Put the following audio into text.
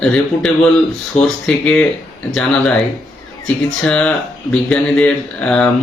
Reputable source থেকে জানা যায়, চিকিৎসা বিজ্ঞানীদের।